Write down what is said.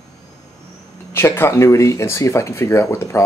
Check continuity and see if I can figure out what the problem.